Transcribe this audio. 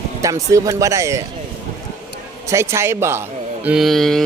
จำซื้อเพิ่นบ่ได้ ใช้บ่